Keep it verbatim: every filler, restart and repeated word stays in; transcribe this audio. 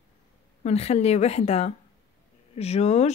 ونخلي وحده جوج.